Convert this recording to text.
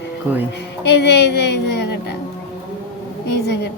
কই? এই যে, এই যে, এই জায়গাটা, এই জায়গাটা।